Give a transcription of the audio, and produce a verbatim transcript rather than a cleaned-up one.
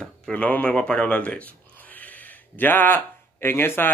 Pero no me voy a parar a hablar de eso. Ya en esa